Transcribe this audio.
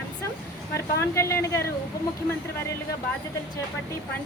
అంశం. మరి పవన్ కళ్యాణ్ గారు ఉప ముఖ్యమంత్రి వర్యులుగా బాధ్యతలు చేపట్టి